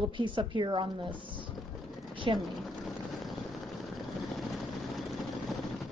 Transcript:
Piece up here on this chimney.